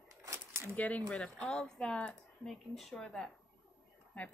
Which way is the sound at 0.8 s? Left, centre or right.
Centre.